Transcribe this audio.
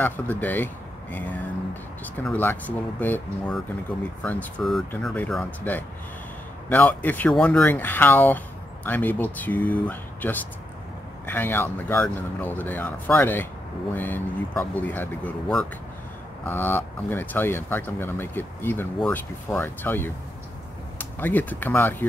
Half of the day and just gonna relax a little bit, and we're gonna go meet friends for dinner later on today. Now, if you're wondering how I'm able to just hang out in the garden in the middle of the day on a Friday when you probably had to go to work, I'm gonna tell you. In fact, I'm gonna make it even worse before I tell you. I get to come out here.